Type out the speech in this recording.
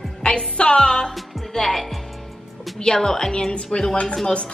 I saw that yellow onions were the ones most